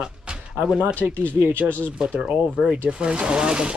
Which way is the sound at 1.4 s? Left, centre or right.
Right.